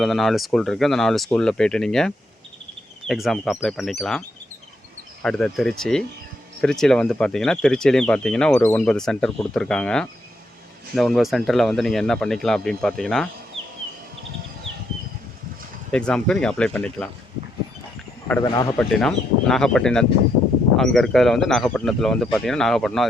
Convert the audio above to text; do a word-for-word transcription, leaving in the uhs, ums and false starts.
அந்த நாலு ஸ்கூல் இருக்குது. அந்த நாலு ஸ்கூலில் போய்ட்டு நீங்கள் எக்ஸாமுக்கு அப்ளை பண்ணிக்கலாம். அடுத்த திருச்சி. திருச்சியில் வந்து பார்த்தீங்கன்னா, திருச்சியிலையும் பார்த்தீங்கன்னா ஒரு ஒன்பது சென்டர் கொடுத்துருக்காங்க. இந்த ஒன்பது சென்டரில் வந்து நீங்கள் என்ன பண்ணிக்கலாம் அப்படின்னு பார்த்தீங்கன்னா, எக்ஸாமுக்கு நீங்கள் அப்ளை பண்ணிக்கலாம். அடுத்து நாகப்பட்டினம். நாகப்பட்டினம் அங்கே இருக்கிறதுல வந்து நாகப்பட்டினத்தில் வந்து பார்த்தீங்கன்னா நாகப்பட்டினம்.